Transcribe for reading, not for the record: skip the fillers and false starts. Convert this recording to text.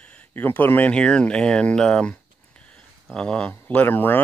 You're going to put them in here and let them run.